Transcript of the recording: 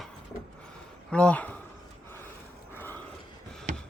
일로와.